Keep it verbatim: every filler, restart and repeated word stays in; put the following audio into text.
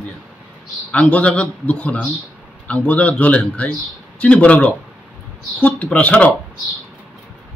Ang bo jaga dukho nang, ang bo jaga jole hingkhai chini borok rok khud Tiprasa rok.